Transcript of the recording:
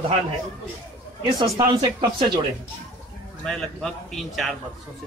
प्रधान है, इस स्थान से कब से जुड़े हैं? मैं लगभग 3-4 वर्षों से।